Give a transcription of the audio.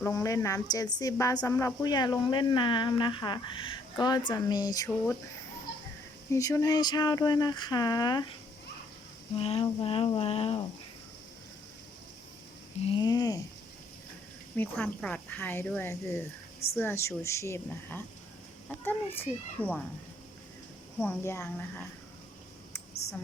ลงเล่นน้ำ70 บาทสำหรับผู้ใหญ่ลงเล่นน้ำนะคะ ก็จะมีชุดให้เช่าด้วยนะคะ ว้าวว้าวว้าว นี่ มีความปลอดภัยด้วยคือเสื้อชูชีพนะคะ แล้วก็นี่คือห่วงยางนะคะ